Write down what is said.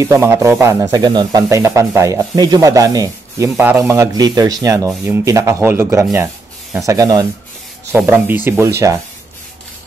Dito mga tropa, nang sa ganon, pantay na pantay at medyo madami. Yung parang mga glitters niya, no? Yung pinaka-hologram niya. Nang sa ganon, sobrang visible siya.